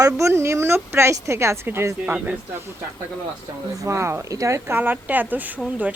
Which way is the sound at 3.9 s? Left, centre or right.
Right.